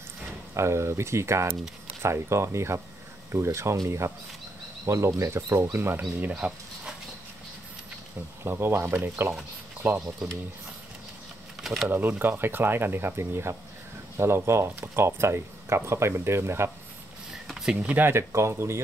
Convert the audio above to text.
วิธีการใส่ก็นี่ครับ ดูจากช่องนี้ครับ ว่าลมเนี่ยจะ flow ขึ้นมาทางนี้นะครับ เราก็วางไปในกล่องครอบของตัวนี้ เพราะแต่ละรุ่นก็คล้ายๆกันนี่ครับ อย่างนี้ครับ แล้วเราก็ประกอบใส่กลับเข้าไปเหมือนเดิมนะครับ สิ่งที่ได้จากกรองตัวนี้